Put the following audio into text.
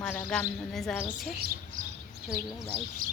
મારા ગામનો નજારો છે, જોઈ લો ગાઈસ.